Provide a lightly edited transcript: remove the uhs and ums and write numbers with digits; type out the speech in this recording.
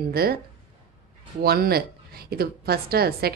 1 இது ஃபஸ்ட்டு.